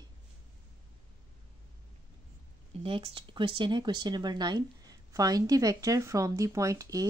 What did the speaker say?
Next question है question number 9, find the vector from the point A।